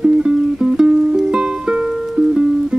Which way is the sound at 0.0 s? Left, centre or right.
Centre.